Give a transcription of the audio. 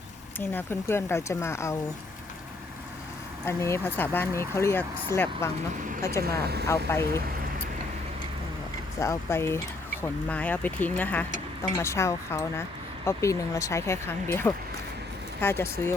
นี่นะเพื่อนๆเราจะมาเอา อันนี้ภาษาบ้านนี้เขาเรียก släpvagn เนาะเขาจะมาเอาไป จะเอาไปขนไม้เอาไปทิ้งนะคะ ต้องมาเช่าเขานะ เพราะปีหนึ่งเราใช้แค่ครั้งเดียว ถ้าจะซื้อ